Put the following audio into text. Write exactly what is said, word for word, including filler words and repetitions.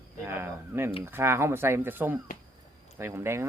อ่าเน้นคาเขามาใส่มันจะส้ม ใส่หอมแดง